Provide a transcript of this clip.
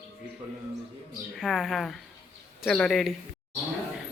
હા, ચલો રેડી.